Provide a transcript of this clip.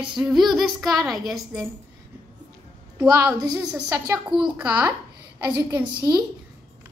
Let's review this car, I guess then. Wow, this is such a cool car, as you can see.